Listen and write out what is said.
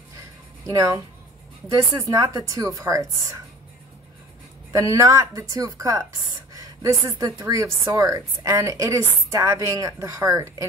You know, this is not the Two of Hearts. Not the Two of Cups. This is the Three of Swords, and it is stabbing the heart.